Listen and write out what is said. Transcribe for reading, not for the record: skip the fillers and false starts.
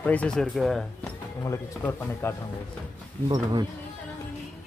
Prices இருக்குது, உங்களுக்கு explore பண்ணி காட்டுறேன் கைஸ்.